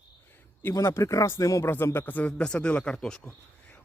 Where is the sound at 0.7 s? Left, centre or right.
Left.